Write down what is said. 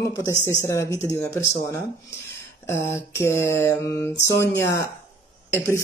Potesse essere la vita di una persona che sogna e